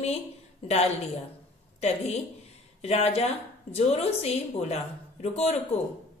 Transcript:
में डाल लिया। तभी राजा जोरों से बोला, रुको रुको।